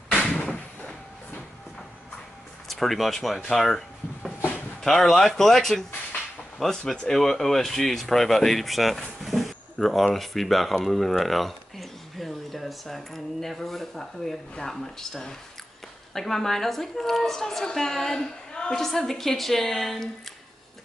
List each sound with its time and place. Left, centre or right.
0.1 s a sound: left
2.7 s a woman's voice: centre
18.9 s a woman's voice: centre